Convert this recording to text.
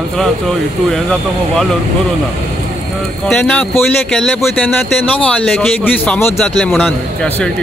मंत्राचो हेतू हें जाता वालोर करूं ना. तेन्ना पयले केल्ले पळय तेन्ना ते नको आहले की एक दीस फामोद जातले म्हणून. कॅसेटी.